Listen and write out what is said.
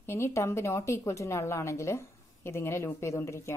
ഇനി temp not equal to നള്ളാണെങ്കിൽ ഇതിങ്ങനെ loop ചെയ്തുകൊണ്ടിരിക്കുകയാണ്.